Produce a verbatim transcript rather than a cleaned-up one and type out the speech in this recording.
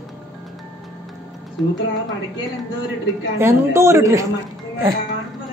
സൂത്രം ആ മടക്കിയാൽ എന്തോ ഒരു ട്രിക്കാണ്. എന്തോ ഒരു trick.